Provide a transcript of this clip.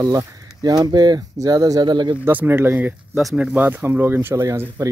अल्लाह यहाँ पे ज़्यादा से ज़्यादा लगे 10 मिनट लगेंगे। 10 मिनट बाद हम लोग इंशाल्लाह यहाँ से फ्री।